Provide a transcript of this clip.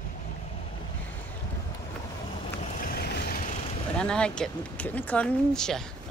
Og denne hekken kunne kanskje.